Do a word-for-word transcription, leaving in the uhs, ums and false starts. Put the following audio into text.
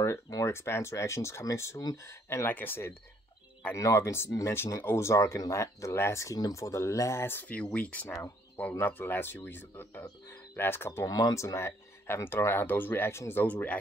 More Expanse reactions coming soon. And like I said, I know I've been mentioning Ozark and La- The Last Kingdom for the last few weeks now. Well, not the last few weeks, uh, uh, last couple of months, and I haven't thrown out those reactions. Those reactions.